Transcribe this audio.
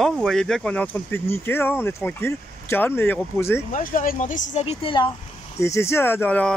Vous voyez bien qu'on est en train de pique-niquer là, on est tranquille, calme et reposé. Moi, je leur ai demandé s'ils habitaient là. Et c'est ça, là,